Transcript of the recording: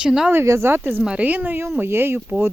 Починали в'язати з Мариною, моєю подругою.